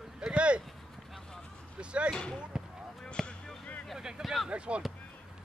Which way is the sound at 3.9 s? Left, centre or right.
Centre.